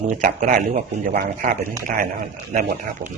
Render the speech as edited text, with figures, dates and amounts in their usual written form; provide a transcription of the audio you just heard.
มือจับก็ได้หรือว่าคุณจะวางท่าแบบนี้ก็ได้นะได้หมดนะครับผม